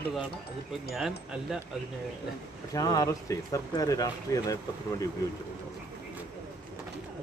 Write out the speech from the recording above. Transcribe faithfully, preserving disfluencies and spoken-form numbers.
താണ്. അതിപ്പോൾ ഞാൻ അല്ല അതിനെ. പക്ഷെ ആ അറസ്റ്റ് സർക്കാർ രാഷ്ട്രീയ നേട്ടത്തിന് വേണ്ടി ഉപയോഗിച്ചിട്ടുണ്ടോ?